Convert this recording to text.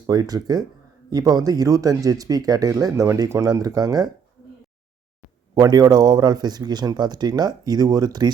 போயிட்டுருக்கு. இப்போ வந்து 25 HP கேட்டகரியில் இந்த வண்டியை கொண்டாந்துருக்காங்க. வண்டியோட ஓவரால் ஸ்பெசிஃபிகேஷன் பார்த்துட்டிங்கன்னா இது ஒரு 3.